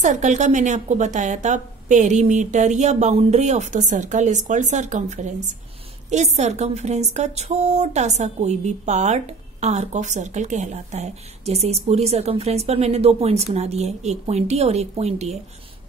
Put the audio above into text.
Circle का मैंने आपको बताया था पेरीमीटर या boundary of the circle is called circumference. इस सर्कमफ्रेंस का छोटा सा कोई भी part arc of circle कहलाता है। जैसे इस पूरी सर्कमफ्रेंस पर मैंने दो पॉइंट्स बना दिए, एक पॉइंट ये और एक पॉइंट ये।